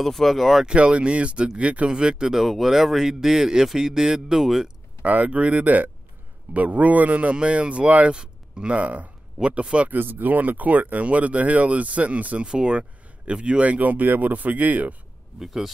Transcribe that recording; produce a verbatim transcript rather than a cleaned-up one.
Motherfucker R. Kelly needs to get convicted of whatever he did, if he did do it. I agree to that. But ruining a man's life, nah. What the fuck is going to court and what the hell is sentencing for if you ain't gonna be able to forgive? Because